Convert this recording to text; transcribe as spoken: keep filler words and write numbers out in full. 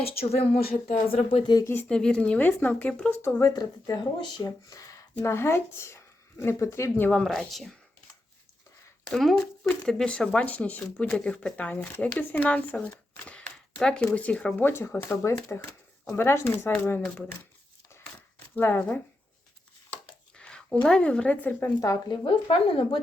Що ви можете зробити якісь невірні висновки, просто витратити гроші на геть непотрібні вам речі. Тому будьте більш обачніші в будь-яких питаннях, як і в фінансових, так і в усіх робочих, особистих. Обережність зайвою не буде. Леви. У левів рицарь Пентаклів. Ви впевнено будете.